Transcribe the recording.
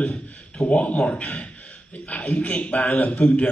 To Walmart. You can't buy enough food there.